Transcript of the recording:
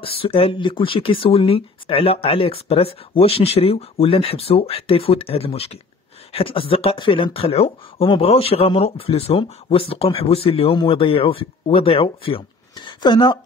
السؤال اللي كلشي كيسولني على علي اكسبريس، واش نشريو ولا نحبسو حتى يفوت هذا المشكل؟ حيت الأصدقاء فعلا تخلعوا وما بغاوش يغامروا بفلوسهم ويصدقوا محبوسين لهم ويضيعوا فيهم. فهنا.